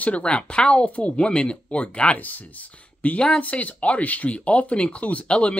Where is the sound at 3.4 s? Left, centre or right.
Left.